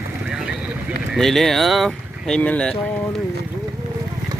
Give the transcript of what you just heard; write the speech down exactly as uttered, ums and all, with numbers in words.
နေလင်းအောင်ဟိမင်းလက်။